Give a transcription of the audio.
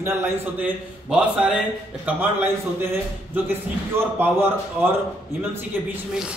Lines होते हैं, बहुत सारे कमांड लाइंस होते हैं जो कि सीपीयू और पावर और ईएमएमसी के बीच में।